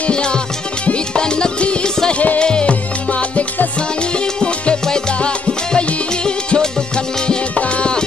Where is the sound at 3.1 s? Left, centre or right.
Left.